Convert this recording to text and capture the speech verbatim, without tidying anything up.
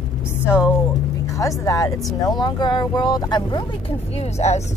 So because of that, it's no longer our world. I'm really confused as